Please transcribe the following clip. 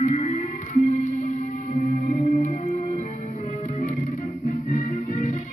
(no speech)